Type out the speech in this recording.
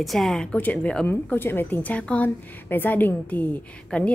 Trà, câu chuyện về ấm, câu chuyện về tình cha con, về gia đình thì gắn liền.